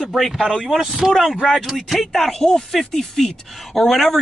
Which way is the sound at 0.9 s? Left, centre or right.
Centre.